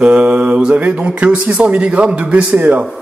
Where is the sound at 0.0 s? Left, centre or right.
Right.